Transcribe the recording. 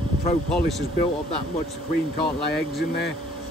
Propolis has built up that much, the queen can't lay eggs in there.